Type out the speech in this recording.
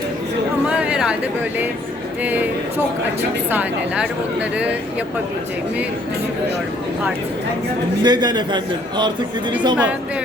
Ama herhalde böyle çok açık sahneler, onları yapabileceğimi düşünmüyorum artık. Neden efendim? Artık dediniz ama. Ben de.